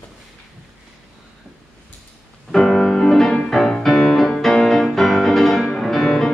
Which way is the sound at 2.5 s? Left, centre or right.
Centre.